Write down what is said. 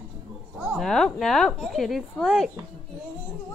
Nope, nope. Kitty's slick.